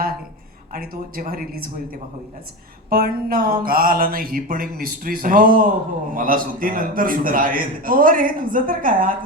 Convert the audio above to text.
आहे आणि तो जेव्हा रिलीज होईल तेव्हा होईलच, पण का आला नाही ही पण एक मिस्ट्रीच आहे. हो. मला सुद्धा ती नंतर मी तर सुटेल. आहे. हो रे, तुझं तर काय हा.